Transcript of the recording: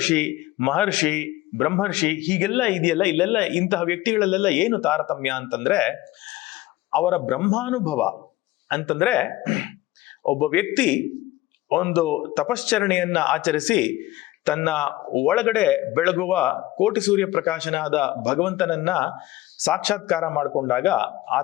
ಮಹರ್ಷಿ, ಬ್ರಹ್ಮರ್ಷಿ ಹೀಗೆಲ್ಲ ಇದೆಯಲ್ಲ, ಇಲ್ಲೆಲ್ಲ ಇಂತಹ ವ್ಯಕ್ತಿಗಳಲ್ಲೆಲ್ಲ ಏನು ತಾರತಮ್ಯ ಅಂತಂದ್ರೆ ಅವರ ಬ್ರಹ್ಮಾನುಭವ. ಅಂತಂದ್ರೆ ಒಬ್ಬ ವ್ಯಕ್ತಿ ಒಂದು ತಪಶ್ಚರಣೆಯನ್ನ ಆಚರಿಸಿ ತನ್ನ ಒಳಗಡೆ ಬೆಳಗುವ ಕೋಟಿ ಸೂರ್ಯ ಪ್ರಕಾಶನಾದ ಭಗವಂತನನ್ನ ಸಾಕ್ಷಾತ್ಕಾರ ಮಾಡಿಕೊಂಡಾಗ.